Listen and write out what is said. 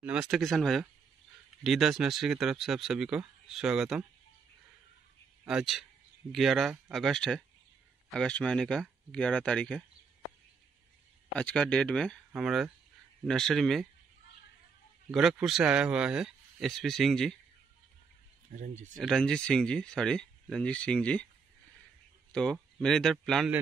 नमस्ते किसान भाइयों, डी दास नर्सरी की तरफ से आप सभी को स्वागतम। आज 11 अगस्त है, अगस्त महीने का 11 तारीख है। आज का डेट में हमारा नर्सरी में गोरखपुर से आया हुआ है SP Singh ji, Ranjit Singh ji, sorry Ranjit Singh ji. तो मेरे इधर प्लांट।